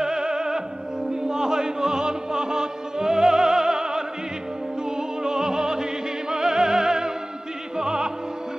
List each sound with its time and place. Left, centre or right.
0.0 s opera: right
1.3 s music: right
7.7 s opera: right